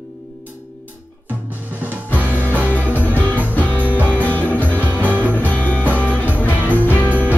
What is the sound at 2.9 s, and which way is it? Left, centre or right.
Music, left.